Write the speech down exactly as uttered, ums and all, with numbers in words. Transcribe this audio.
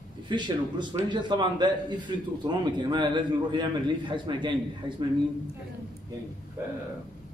ال facial وال glossopharyngeal طبعا ده efferent autonomic يا جماعة، لازم يروح يعمل relay في حاجة اسمها ganglia، حاجة اسمها مين؟ Ganglia. ف.